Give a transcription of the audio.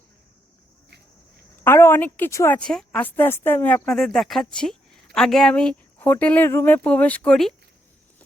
আরও অনেক কিছু আছে, আস্তে আস্তে আমি আপনাদের দেখাচ্ছি। আগে আমি হোটেলের রুমে প্রবেশ করি।